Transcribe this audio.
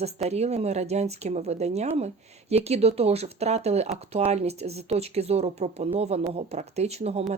Застарілими радянськими виданнями, які до того ж втратили актуальність з точки зору пропонованого практичного.